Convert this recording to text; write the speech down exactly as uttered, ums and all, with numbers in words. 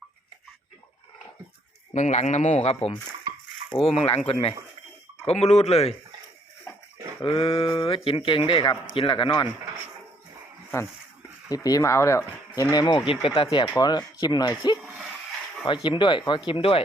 เมืองหลังนะโมครับผม โอ้เมืองหลังคนไหม ผมบรูดเลย เออกินเก่งเด้ครับ กินแล้วก็นอน นั่น พี่ปีมาเอาแล้ว เห็นแม่โม่กินเป็นตาเสียบขอชิมหน่อยสิ ขอชิมด้วย ขอชิมด้วย